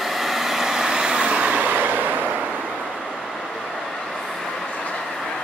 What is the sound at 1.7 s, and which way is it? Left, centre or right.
Train, right.